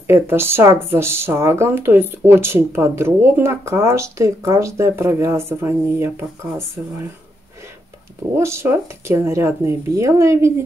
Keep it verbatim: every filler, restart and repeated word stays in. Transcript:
Это шаг за шагом, то есть очень подробно каждое, каждое провязывание я показываю. Подошва, такие нарядные белые, видите.